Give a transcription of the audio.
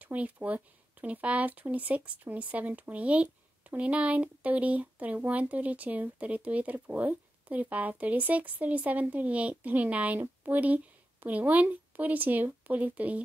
24, 25, 26, 27, 28, 29, 30, 31, 32, 33, 34, 35, 36, 37, 38, 39, 40, 41, 42, 43,